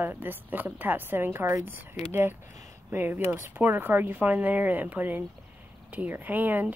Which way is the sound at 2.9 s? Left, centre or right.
Right.